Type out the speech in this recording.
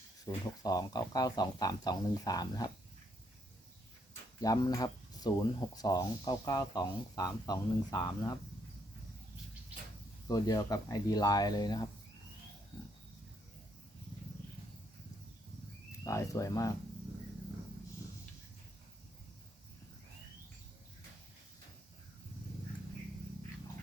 0629923213 นะครับ ย้ำนะครับ 0629923213 นะครับ ตัวเดียวกับ ID Line เลยนะครับ ลายสวยมาก